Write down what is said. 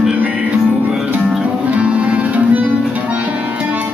De mi juventud.